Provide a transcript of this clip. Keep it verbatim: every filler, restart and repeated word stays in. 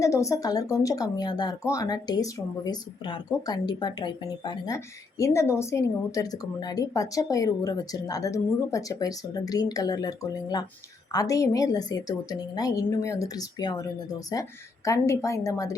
இந்த தோசை கலர் கொஞ்சம் கம்மியாக தான் இருக்கும், ஆனால் டேஸ்ட் ரொம்பவே சூப்பராக இருக்கும். கண்டிப்பாக ட்ரை பண்ணி பாருங்கள். இந்த தோசையை நீங்கள் ஊற்றுறதுக்கு முன்னாடி பச்சை பயிறு ஊற வச்சுருந்தா, அதாவது முழு பச்சை பயிறு சொல்கிறேன், க்ரீன் கலரில் இருக்கும் இல்லைங்களா, அதையுமே இதில் சேர்த்து ஊற்றுனீங்கன்னா இன்னுமே வந்து கிறிஸ்பியாக வரும் இந்த தோசை. கண்டிப்பாக இந்த மாதிரி.